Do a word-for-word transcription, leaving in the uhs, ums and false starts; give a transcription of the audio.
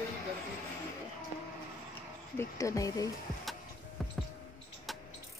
दिख तो नहीं रही।